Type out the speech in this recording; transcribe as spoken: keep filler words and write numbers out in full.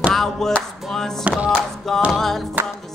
I was once lost, gone from the